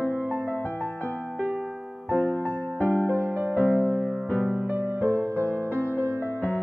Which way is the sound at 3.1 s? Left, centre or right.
Right.